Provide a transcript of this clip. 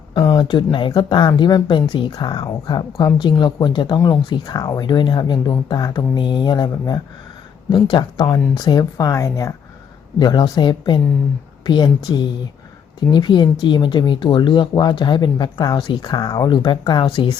จุดไหนก็ตามที่มันเป็นสีขาวครับ ความจริงเราควรจะต้องลงสีขาวไว้ด้วยนะครับ อย่างดวงตาตรงนี้อะไรแบบนี้ เนื่องจากตอนเซฟไฟล์เนี่ย เดี๋ยวเราเซฟเป็น PNG ทีนี้ PNG มันจะมีตัวเลือกว่าจะให้เป็น background สีขาวหรือ background สี